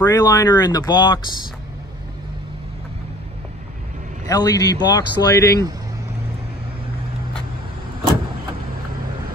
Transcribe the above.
Freightliner in the box. LED box lighting.